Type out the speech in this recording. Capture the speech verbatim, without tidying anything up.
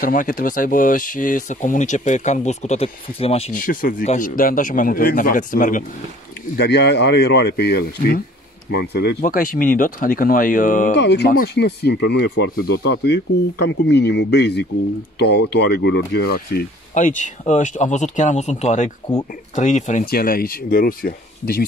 Aftermarket trebuie să aibă și să comunice pe CAN bus cu toate funcțiile mașinii. Ce să zic? Ca și de-aia am dat și eu mai mult pe Exact. navigație să meargă. Dar ea are eroare pe ele, știi? Mm-hmm. Mă înțelegi? Văd că ai și mini dot, adică nu ai uh, Da, deci o max. Mașină simplă, nu e foarte dotată, e cu, cam cu minimul, basic-ul to- Touaregurilor generației. Aici, uh, știu, am văzut, chiar am văzut un Touareg cu trei diferențiale aici. De Rusia. Deci mi